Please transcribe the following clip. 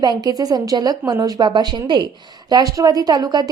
बँकेचे संचालक मनोज बाबा शिंदे, राष्ट्रवादी तालुका.